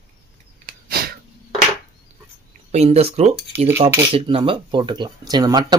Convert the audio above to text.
இப்போ இந்த ஸ்க்ரூ இதுக்கு ஆப்போசிட் நம்ம போட்டுக்கலாம். சரிங்களா? மட்டம்.